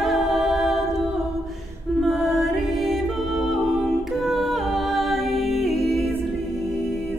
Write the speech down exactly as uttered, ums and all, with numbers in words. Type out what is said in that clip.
Marivonka.